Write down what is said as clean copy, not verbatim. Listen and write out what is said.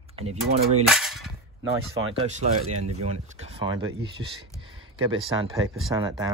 And if you want a really nice fine, go slow at the end if you want it to fine, but you just get a bit of sandpaper, sand that down.